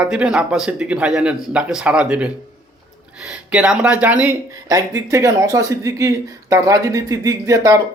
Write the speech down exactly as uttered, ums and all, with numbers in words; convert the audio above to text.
দিবেন, আব্বাস সিদ্দিকী ভাইজানের ডাকে সাড়া দেবেন। কেন আমরা জানি একদিক থেকে নওশাদ সিদ্দিকী তার রাজনীতির দিক দিয়ে তার।